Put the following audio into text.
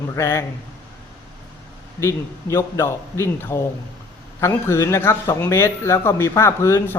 แรง ดิ้นยกดอกดิ้นทอง ทั้งผืนนะครับ 2 เมตร แล้วก็มีผ้าพื้น